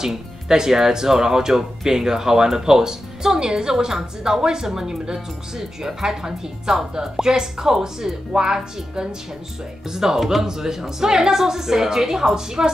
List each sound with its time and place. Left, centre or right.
0.0 s speech: centre